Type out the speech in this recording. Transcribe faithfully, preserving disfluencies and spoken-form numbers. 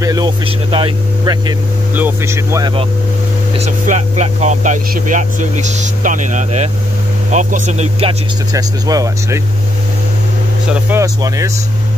Bit of lure fishing today, wrecking, lure fishing, whatever. It's a flat, flat, calm day. It should be absolutely stunning out there. I've got some new gadgets to test as well, actually. So the first one is